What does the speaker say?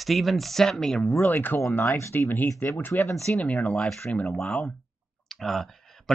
Stephen sent me a really cool knife, Stephen Heath did, which we haven't seen him here in a live stream in a while. But